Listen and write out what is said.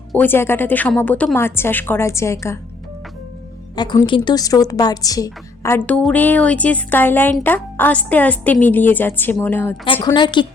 ওই জায়গাটাতে সম্ভবত মাছ চাষ করার জায়গা। এখন কিন্তু স্রোত বাড়ছে, আর দূরে ওই যে স্কাইলাইনটা আস্তে আস্তে মিলিয়ে যাচ্ছে মনে হচ্ছে। এখন আর।